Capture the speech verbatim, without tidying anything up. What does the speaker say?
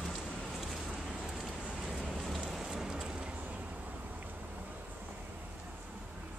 (no speech)